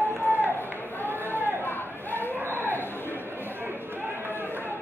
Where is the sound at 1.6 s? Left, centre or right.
Left.